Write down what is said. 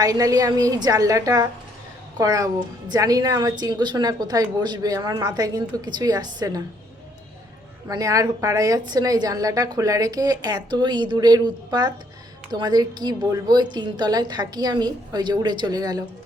Finally আমি এই জানলাটা করাবো। জানি না আমার চিঙ্কু সোনা কোথায় বসবে, আমার মাথায় কিন্তু কিছুই আসছে না, মানে আর পারা যাচ্ছে না এই জানলাটা খোলা রেখে। এত ইঁদুরের উৎপাত, তোমাদের কি বলবো। এই তিনতলায় থাকি আমি, ওই যে উড়ে চলে গেল।